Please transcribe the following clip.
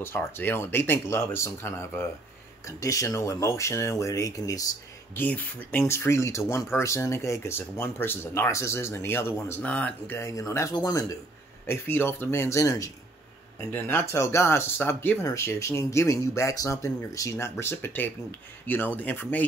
Hearts. They think love is some kind of a conditional emotion where they can just give things freely to one person, okay? Because if one person's a narcissist and the other one is not, okay? You know, that's what women do. They feed off the men's energy. And then I tell guys to stop giving her shit. If she ain't giving you back something, she's not reciprocating, you know, the information.